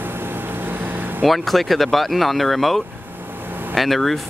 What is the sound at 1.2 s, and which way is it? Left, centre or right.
Speech, centre.